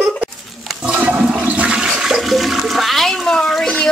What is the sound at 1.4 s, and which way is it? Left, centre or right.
Toilet flush, right.